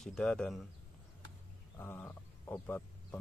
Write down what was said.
Dan obat.